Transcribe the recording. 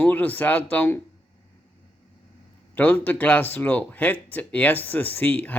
100% 12th క్లాస్లో HSC.